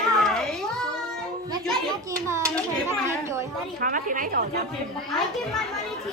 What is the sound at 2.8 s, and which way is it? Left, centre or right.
Chatter, centre.